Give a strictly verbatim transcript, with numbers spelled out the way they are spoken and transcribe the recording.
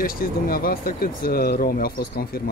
Ce știți dumneavoastră, câți romi au fost confirmați?